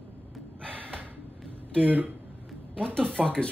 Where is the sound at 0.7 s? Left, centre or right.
Right.